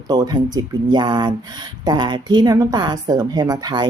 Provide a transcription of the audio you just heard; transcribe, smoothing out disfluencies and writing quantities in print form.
โตทางจิตวิญญาณ แต่ที่น้ำตาเสริมเฮมาไท